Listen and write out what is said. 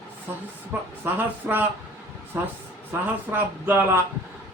సహస్రాబ్దాల.